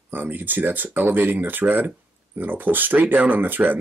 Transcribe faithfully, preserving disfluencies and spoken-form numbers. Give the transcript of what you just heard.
Um, you can see that's elevating the thread, and then I'll pull straight down on the thread.